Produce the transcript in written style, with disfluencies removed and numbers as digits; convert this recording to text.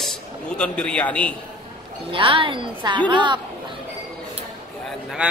Mutton biryani. Yan, sarap. Yan.